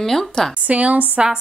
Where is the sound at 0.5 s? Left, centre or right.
Right.